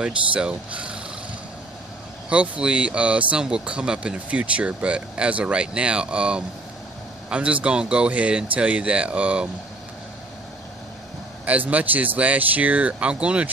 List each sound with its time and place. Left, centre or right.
0.0 s speech: centre
2.2 s speech: centre
11.4 s speech: right